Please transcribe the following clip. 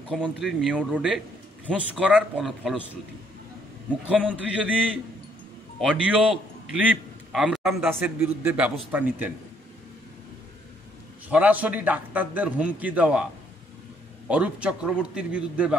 মুখ্যমন্ত্রীর মেয়ো রোডে ফোঁস করার ফলশ্রুতি। মুখ্যমন্ত্রী যদি অডিও ক্লিপ আমরাম দাসের বিরুদ্ধে ব্যবস্থা নিতেন, সরাসরি ডাক্তারদের হুমকি দেওয়া অরূপ চক্রবর্তীর বিরুদ্ধে।